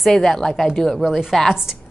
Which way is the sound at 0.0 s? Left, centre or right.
Centre.